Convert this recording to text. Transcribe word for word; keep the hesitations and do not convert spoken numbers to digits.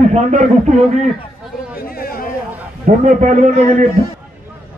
शानदार कुश्ती होगी दोनों पहलवानों के लिए।